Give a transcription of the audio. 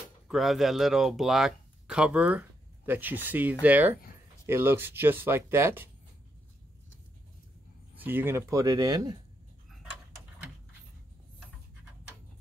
Grab that little black cover that you see there. It looks just like that. So you're going to put it in.